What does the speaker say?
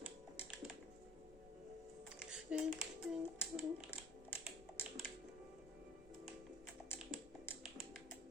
Szybciej rób.